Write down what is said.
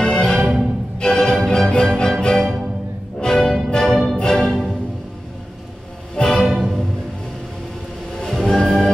(no speech)